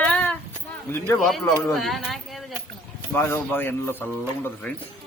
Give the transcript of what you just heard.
తింటే వాటర్ లోపల నాకేదో చెప్తున్నా. బాగా బాగా ఎండలో చల్లగా ఉంటుంది ఫ్రెండ్స్.